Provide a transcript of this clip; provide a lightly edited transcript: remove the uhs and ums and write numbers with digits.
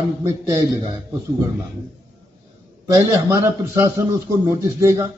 में टैग लगाया पशुगणना में। पहले हमारा प्रशासन उसको नोटिस देगा।